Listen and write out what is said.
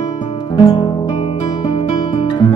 (no speech)